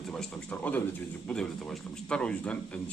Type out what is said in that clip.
Başlamışlar. O devleti bitirip bu devlete başlamışlar. O yüzden.